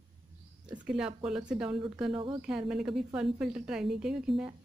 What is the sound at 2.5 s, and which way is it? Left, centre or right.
Speech, centre.